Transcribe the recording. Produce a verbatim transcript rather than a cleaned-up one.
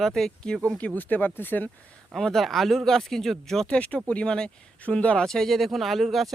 কীরকম কি বুঝতে পারতেছেন, আমাদের আলুর গাছ কিন্তু যথেষ্ট পরিমাণে সুন্দর আছে। এই যে দেখুন আলুর গাছ।